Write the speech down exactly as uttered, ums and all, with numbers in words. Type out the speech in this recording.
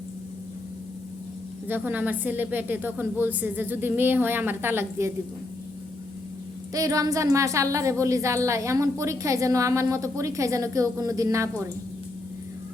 যখন আমার ছেলে পেটে তখন বলছে যে যদি মেয়ে হয় আমার তালাক দিয়ে দিব। তো এই রমজান মাস আল্লাহরে বলি যে আল্লাহ, এমন পরীক্ষায় যেন আমার মতো পরীক্ষায় যেন কেউ কোনো দিন না পড়ে।